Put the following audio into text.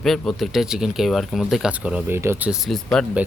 প্রত্যেকটাই chicken curry ওয়ার্কের মধ্যে কাজ করা হবে। এটা হচ্ছে sleeves part, back.